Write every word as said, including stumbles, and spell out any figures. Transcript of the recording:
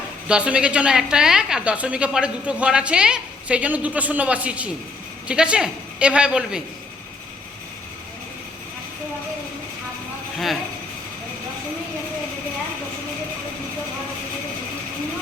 দশমিকের জন্য একটা এক, আর দশমিকের পরে দুটো ঘর আছে, সেই জন্য দুটো শূন্য বসিয়েছি। ঠিক আছে? এভাবে বলবে। একশো ভাগের এখানে সাত ভাগ আছে। হ্যাঁ। দশমিক আছে এদিকে এক, দশমিকের পরে দুটো ঘর আছে, এদিকে দুটো শূন্য।